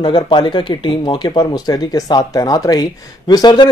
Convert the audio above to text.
नगर पालिका की टीम मौके पर मुस्तैदी के साथ तैनात रही। विसर्जन।